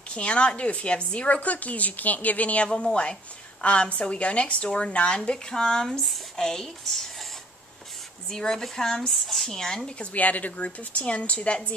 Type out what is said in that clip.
Cannot do. If you have 0 cookies, you can't give any of them away. So we go next door. 9 becomes 8. 0 becomes 10 because we added a group of 10 to that